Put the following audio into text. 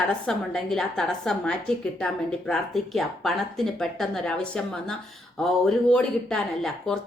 തടസ്സമുണ്ടെങ്കിൽ ആ തടസ്സം മാറ്റി കിട്ടാൻ വേണ്ടി പ്രാർത്ഥിക്കുക. പണത്തിന് പെട്ടെന്നൊരാവശ്യം വന്ന 1 കോടി കിട്ടാനല്ല,